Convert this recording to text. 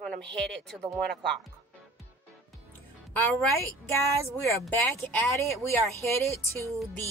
When I'm headed to the 1 o'clock. All right, guys, we are back at it. We are headed to the